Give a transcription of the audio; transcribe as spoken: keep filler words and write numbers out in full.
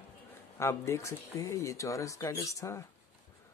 आप देख सकते हैं ये चौरस कागज़ था।